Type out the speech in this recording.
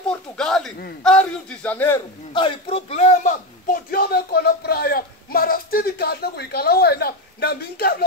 Portugal, a Rio de Janeiro, a hi problema poti ya ve kona praia, mara swi tivi kahle ku hi kala wena nambi nkarhi.